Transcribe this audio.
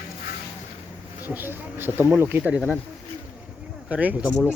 Sus, sa Tamulok kita di tanan. Kare? Sa Tamulok.